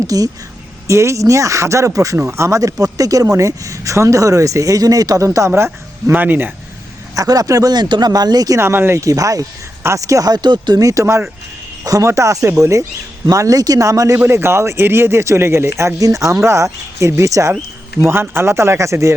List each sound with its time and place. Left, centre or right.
0.1 s speech: right
0.9 s speech: right
5.5 s speech: right
7.2 s speech: right
7.7 s speech: right
8.5 s speech: right
9.0 s speech: right
11.0 s speech: right
11.8 s speech: right
12.0 s speech: right
13.3 s speech: right
14.3 s speech: right
18.0 s speech: right